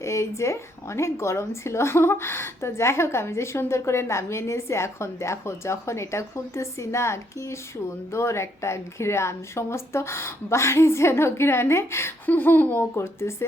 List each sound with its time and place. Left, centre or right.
0.0 s speech: left